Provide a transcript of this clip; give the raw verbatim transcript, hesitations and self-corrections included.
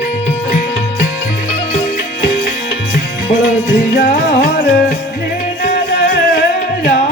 Baladiya.